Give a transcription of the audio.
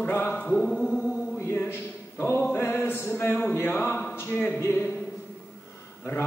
Rachujesz, to wezmę ja ciebie.